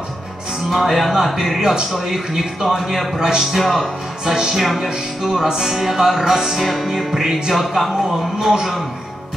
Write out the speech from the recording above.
зная наперед, что их никто не прочтет. Зачем я жду рассвета, рассвет не придет, кому он нужен?